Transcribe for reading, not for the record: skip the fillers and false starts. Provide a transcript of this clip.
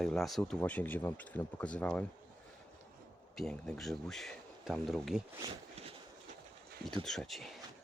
Lasu, tu właśnie gdzie wam przed chwilą pokazywałem. Piękny grzybuś, tam drugi i tu trzeci.